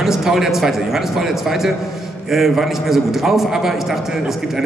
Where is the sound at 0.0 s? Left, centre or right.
Centre.